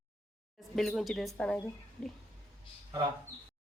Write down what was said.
ಬಿಲಗುಂಚಿ ದೇವಸ್ಥಾನ ಇದು ನೋಡಿ.